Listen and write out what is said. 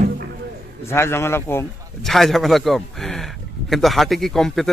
ঝাই ঝামেলা কম। ঝাই ঝামেলা কম, কিন্তু হাটে কি কম পেতে?